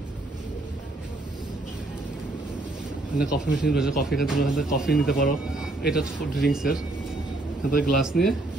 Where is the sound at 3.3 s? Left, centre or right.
Left.